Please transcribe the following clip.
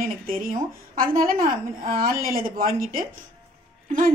எனக்கு தெரியும். அதனால நான் ஆன்லைனில் இதை வாங்கிட்டு நான்.